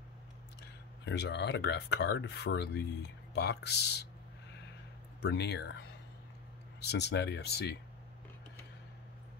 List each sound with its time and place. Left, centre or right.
0.6 s speech: left
5.2 s speech: left
6.9 s speech: left